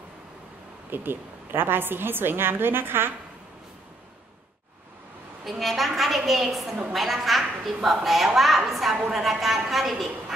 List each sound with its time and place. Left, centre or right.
0.8 s a woman's voice: right
5.4 s a woman's voice: centre